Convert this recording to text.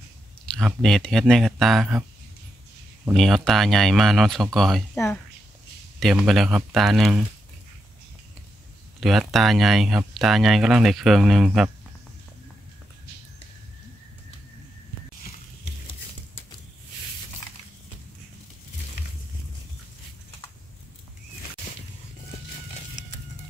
อัปเดตเห็ดในกะต่าครับ วันนี้เอาต่าใหญ่มาเนาะ สาวก้อย จ้ะ เต็มไปแล้วครับ ต่าหนึ่ง เหลือต่าใหญ่ครับ ต่าใหญ่กำลังได้เคิ่งหนึ่งครับ